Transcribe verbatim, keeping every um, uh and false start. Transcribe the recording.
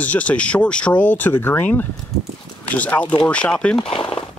It's just a short stroll to the green, which is outdoor shopping.